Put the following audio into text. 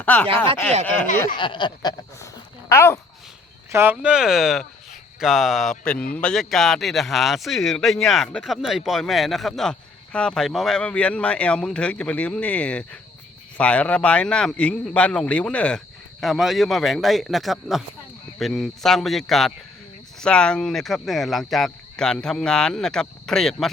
ยาฆ่าเชื้อก็มี เอ้า ครับเนอะ ก็เป๋นบรรยากาศตี้หาซื้อได้ยากนะครับเนอะ อี่ป้ออี่แม่นะครับเนาะ ถ้าใผมาแวะมาเวียนมาแอ่วเมืองเถิงจะไปลืมนี่ ฝายระบายน้ำอิงบ้านหล่องหลิวเนอะ มาเยี่ยมมาแหวงได้นะครับเนาะ เป๋นสร้างบรรยากาศ สร้างนะครับเนี่ย หลังจากก๋านทำงานนะครับ เครียดมา